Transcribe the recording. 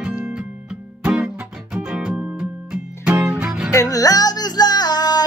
And love is life.